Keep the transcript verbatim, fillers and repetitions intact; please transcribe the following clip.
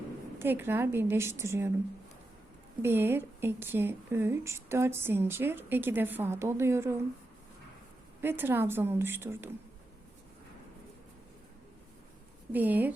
Tekrar birleştiriyorum. bir, iki, üç, dört zincir, iki defa doluyorum ve trabzan oluşturdum. bir,